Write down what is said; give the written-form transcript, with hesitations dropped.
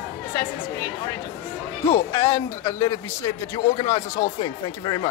Assassin's Creed Origins. Cool, and let it be said that you organized this whole thing. Thank you very much.